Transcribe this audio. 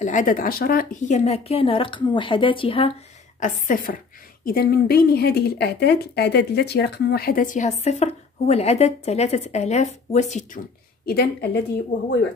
العدد 10 هي ما كان رقم وحداتها الصفر. إذا من بين هذه الأعداد التي رقم وحداتها الصفر هو العدد 3060. إذا الذي وهو.